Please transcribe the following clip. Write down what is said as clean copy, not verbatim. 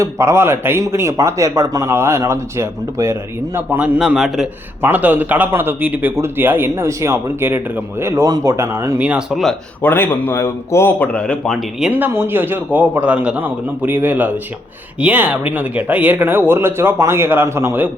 பரவாயில்ல, டைமுக்கு நீங்கள் பணத்தை ஏற்பாடு பண்ணனால தான் நடந்துச்சு அப்படின்ட்டு போயிடுறாரு. என்ன பணம், என்ன மேட்ரு, பணத்தை வந்து கடை பணத்தை தூக்கிட்டு போய் கொடுத்தியா, என்ன விஷயம் அப்படின்னு கேட்டுட்டு இருக்கும்போது லோன் போட்டேன் நான் மீனா சொல்ல உடனே இப்போ கோவப்படுறாரு பாண்டியன். எந்த மூஞ்சியை வச்சு அவர் கோவப்படுறாருங்கிறது நமக்கு இன்னும் புரியவே இல்லாத விஷயம். ஏன் அப்படின்னு வந்து கேட்டால், ஏற்கனவே 1 லட்ச ரூபா பணம் கேட்குறான்னு சொன்னும்போது.